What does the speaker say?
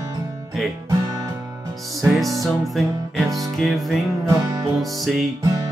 A. Say something, F's giving up on C.